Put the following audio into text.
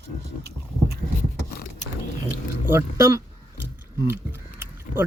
ഒട്ടും.